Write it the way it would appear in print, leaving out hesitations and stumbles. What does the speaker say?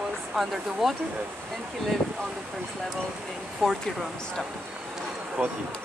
Was under the water, and he lived on the first level in 40 rooms total. 40.